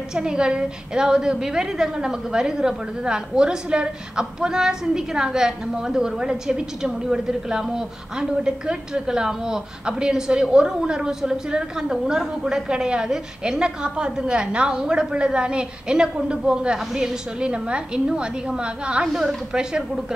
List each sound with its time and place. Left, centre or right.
0.1 s a woman's voice: centre